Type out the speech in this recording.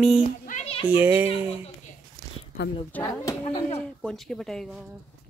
ये हम लोग जा रहे हैं, पहुंच के बताएगा।